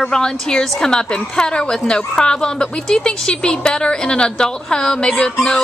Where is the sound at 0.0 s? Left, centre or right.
Centre.